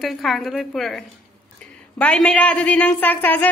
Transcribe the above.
ꯈꯥꯡꯗ ꯂꯣꯏ ꯄꯨꯔꯛꯑꯦ꯫ ꯚꯥꯏ ꯃꯩꯔꯥ, ꯑꯗꯨꯗꯤ ꯅꯪ ꯆꯥꯛ ꯆꯥꯖ꯫